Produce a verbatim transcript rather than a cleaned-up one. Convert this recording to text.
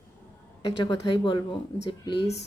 একটা কথাই বলবো যে প্লিজ।